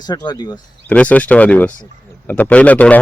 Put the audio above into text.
63वा दिवस. 63वा दिवस. आता पहिला तोडा.